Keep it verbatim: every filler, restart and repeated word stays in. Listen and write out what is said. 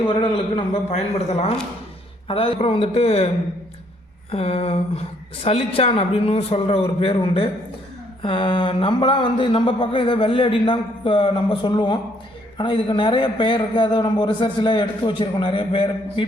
வருடங்களுக்கு நம்ம பயன்படுத்தலாம். அதாவது அப்புறம் வந்துட்டு சளிச்சான் அப்படின்னு சொல்கிற ஒரு பேர் உண்டு. நம்மளாம் வந்து நம்ம பக்கம் இதை வெள்ளை அடின்னு தான் நம்ம சொல்லுவோம். ஆனால் இதுக்கு நிறைய பெயர் இருக்குது. அதை நம்ம ரிசர்ச்சில் எடுத்து வச்சுருக்கோம் நிறைய பேர்.